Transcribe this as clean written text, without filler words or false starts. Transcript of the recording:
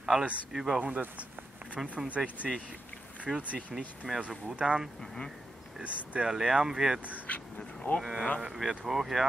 Alles über 165 fühlt sich nicht mehr so gut an. Der Lärm wird hoch, ja. Wird hoch, ja.